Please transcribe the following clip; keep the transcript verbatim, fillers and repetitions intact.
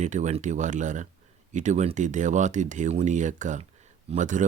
ఇటువంటి వార్లారా, ఇటువంటి దేవాతి దేవుని యొక్క మధుర.